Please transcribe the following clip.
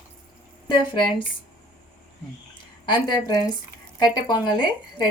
అంతే ఫ్రెండ్స్, కట్టె పొంగలి.